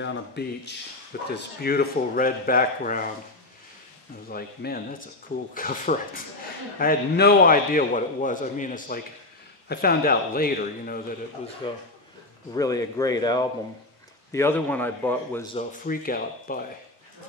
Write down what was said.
Down a beach with this beautiful red background. I was like, man, that's a cool cover. I had no idea what it was. I mean, it's like, I found out later, you know, that it was really a great album. The other one I bought was Freak Out by